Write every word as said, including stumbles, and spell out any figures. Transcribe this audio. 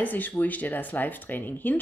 Ich, wo ich dir das Live-Training